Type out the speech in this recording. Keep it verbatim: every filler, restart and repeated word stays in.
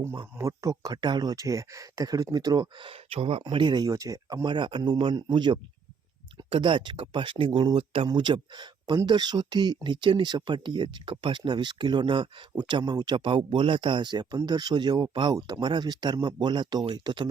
મોટો ઘટાડો છે તે ખેડૂત મિત્રો જોવા મળી રહ્યો છે. અમારા અનુમાન મુજબ કદાચ કપાસની ગુણવત્તા મુજબ પંદરસોથી નીચેની સપાટીએ જ કપાસના વીસ કિલોના ઊંચામાં ઊંચા ભાવ બોલાતા હશે. પંદરસો જેવો ભાવ તમારા વિસ્તારમાં બોલાતો હોય તો તમે.